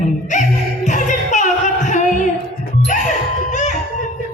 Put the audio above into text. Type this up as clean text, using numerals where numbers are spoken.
เธอจะบอกกับใครอะ